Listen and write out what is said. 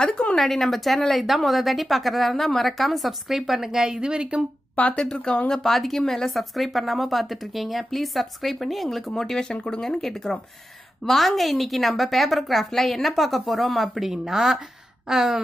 அதுக்கு முன்னாடி நம்ம சேனலை இதான் முத தாட்டி பார்க்குறதா இருந்தால் மறக்காமல் சப்ஸ்கிரைப் பண்ணுங்க. இது வரைக்கும் பார்த்துட்டு இருக்கவங்க பாதிக்கு மேலே சப்ஸ்கிரைப் பண்ணாமல் பார்த்துட்டு இருக்கீங்க. ப்ளீஸ் சப்ஸ்கிரைப் பண்ணி எங்களுக்கு மோட்டிவேஷன் கொடுங்கன்னு கேட்டுக்கிறோம். வாங்க, இன்னைக்கு நம்ம பேப்பர் கிராஃப்டில் என்ன பார்க்க போகிறோம் அப்படின்னா,